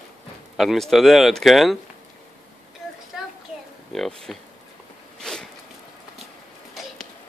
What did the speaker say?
את מסתדרת, כן? עכשיו כן. יופי.